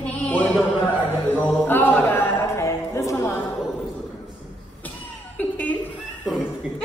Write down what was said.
Well, it don't matter. I got it all over. Oh my God. Okay. This one. Oh, this look kind of sexy.